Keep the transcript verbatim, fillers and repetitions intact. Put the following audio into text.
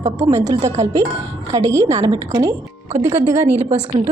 పప్పు మెంతులతో కలిపి కడిగి నానబెట్టుకొని కొద్ది కొద్దిగా నీళ్ళు పోసుకుంటూ.